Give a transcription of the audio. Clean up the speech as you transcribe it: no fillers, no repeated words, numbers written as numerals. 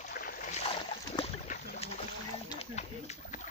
(no speech)